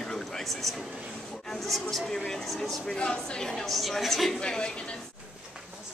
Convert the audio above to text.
He really likes his school. And the school spirit is really exciting.